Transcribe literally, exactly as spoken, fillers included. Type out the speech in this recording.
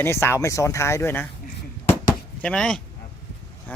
อันนี้สาวไม่ซ้อนท้ายด้วยนะ ใช่ไหม